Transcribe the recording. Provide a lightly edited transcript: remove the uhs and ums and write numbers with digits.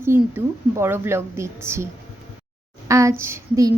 কিন্তু বড় ব্লগ দিচ্ছি। আজ দিন।